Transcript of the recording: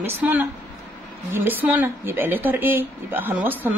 Miss منى، دي Miss منى، يبقى letter A. يبقى هنوصل.